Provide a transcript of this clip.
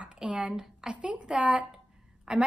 And I think that I might